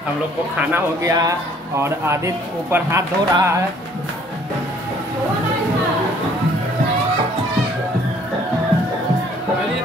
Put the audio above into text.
हम लोग को खाना हो गया और आदित्य ऊपर हाथ धो रहा है।